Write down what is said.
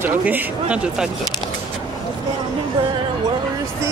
Joking. I'm just talking. I can't remember where we're.